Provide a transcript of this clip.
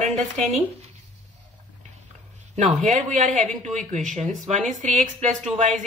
Understanding? Now here we are having two equations. One is 3x plus 2y is